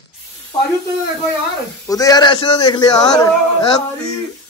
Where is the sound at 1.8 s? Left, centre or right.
Centre.